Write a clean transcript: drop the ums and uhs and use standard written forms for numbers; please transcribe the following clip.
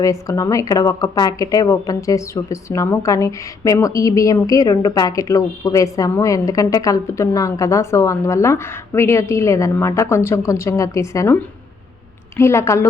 వేసుకున్నాము. ఇక్కడ ఒక ప్యాకెటే ఓపెన్ చేసి చూపిస్తున్నాము, కానీ మేము ఈ బియ్యంకి 2 ప్యాకెట్లు ఉప్పు వేసాము. ఎందుకంటే కలుపుతున్నాం కదా, సో అందువల్ల వీడియో తీయలేదనమాట, కొంచెం కొంచెంగా తీసాను. ఇలా కళ్ళు.